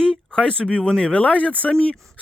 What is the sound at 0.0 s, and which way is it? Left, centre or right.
Speech, centre.